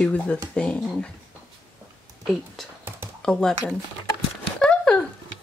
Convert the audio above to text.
Do the thing. 8, 11. Ah!